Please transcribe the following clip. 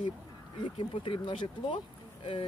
Яким потрібно житло.